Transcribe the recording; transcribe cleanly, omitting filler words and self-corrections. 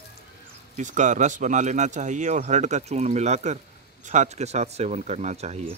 इसका रस बना लेना चाहिए और हरड़ का चूर्ण मिलाकर छाछ के साथ सेवन करना चाहिए।